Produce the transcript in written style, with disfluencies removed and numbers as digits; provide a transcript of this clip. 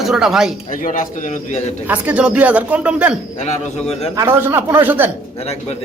জোড়াটা ভাই? এই জোড়া আজকের জন্য 2000 টাকা। আজকের জন্য 2000, কম টম দেন। দেন 1800 করে দেন। 1800 না, 1500 দেন। দেন একবার।